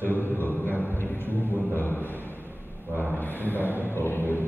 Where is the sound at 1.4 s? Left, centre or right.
Right.